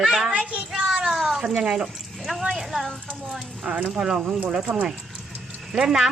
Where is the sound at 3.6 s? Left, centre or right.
Right.